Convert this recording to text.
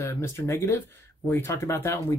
Mr. Negative. We talked about that when we